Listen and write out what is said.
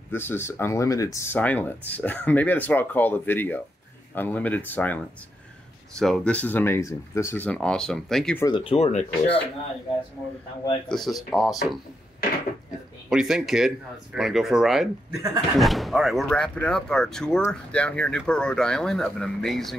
This is unlimited silence. Maybe that's what I'll call the video. Unlimited silence. So this is amazing. This is an awesome. Thank you for the tour, Nicholas. Sure, no, you guys are more than welcome. This is awesome. What do you think, kid? Want to go for a ride? All right, we're wrapping up our tour down here in Newport, Rhode Island of an amazing